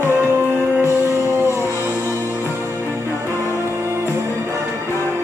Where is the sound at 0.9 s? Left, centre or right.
Right.